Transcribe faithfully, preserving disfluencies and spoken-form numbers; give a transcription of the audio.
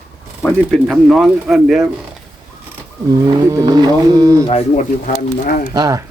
มันที่เป็นทำนองอันเนี้ย อืม ที่เป็นทำนองหลายงวดที่ผ่านมา อ่า